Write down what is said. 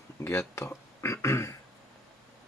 Гетто.